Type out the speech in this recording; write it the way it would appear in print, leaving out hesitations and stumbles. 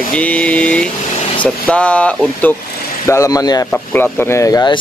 Lagi serta untuk dalamannya evapulatornya ya guys.